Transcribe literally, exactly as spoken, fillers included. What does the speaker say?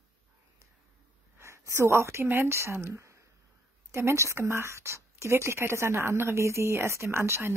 So auch die Menschen. Der Mensch ist gemacht. Die Wirklichkeit ist eine andere, wie sie es dem Anschein